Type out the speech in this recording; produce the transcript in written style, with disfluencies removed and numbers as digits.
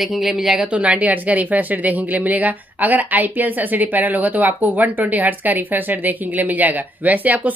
देखने के लिए मिल जाएगा तो 90 हर्ट्ज का रिफ्रेश रेट देखने के लिए मिलेगा। अगर IPS LCD panel होगा तो आपको 120 हर्ट्ज का रिफ्रेश रेट देखने के लिए मिल जाएगा। वैसे आपको।